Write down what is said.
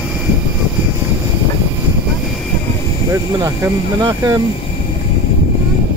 Where's Menachem? Menachem!